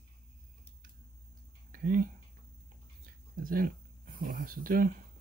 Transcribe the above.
Okay, that's it. All I have to do.